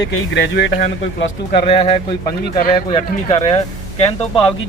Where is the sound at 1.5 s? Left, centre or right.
Left.